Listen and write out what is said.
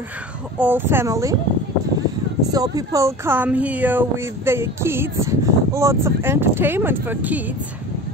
All family. So people come here with their kids, lots of entertainment for kids.